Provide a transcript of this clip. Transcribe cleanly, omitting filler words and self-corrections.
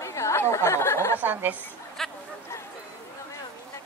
福岡の大場さんです。